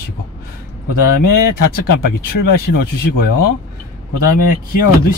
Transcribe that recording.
그 다음에 좌측 깜빡이 출발 신호 주시고요. 그 다음에 기어.